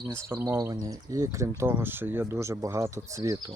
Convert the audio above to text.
Сформовані, і крім того, що є дуже багато цвіту.